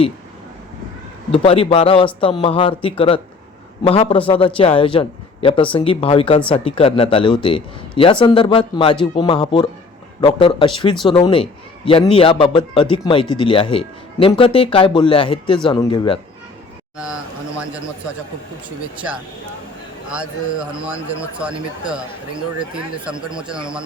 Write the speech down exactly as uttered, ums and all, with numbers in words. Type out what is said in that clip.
दुपारी बारा वाजता महाआरती करत महाप्रसादाचे आयोजन या प्रसंगी भाविकांसाठी करण्यात आले होते. या संदर्भात माजी उपमहापौर डॉक्टर अश्विन सोनवणे यांनी याबाबत अधिक माहिती दिली आहे. नेमकं ते काय बोलले आहेत ते जाणून घेऊयात. हनुमान जन्मोत्सवाच्या खूप खूप शुभेच्छा. आज हनुमान जन्मोत्सवानिमित्त रिंग रोड येथील संकटमोचन हनुमान.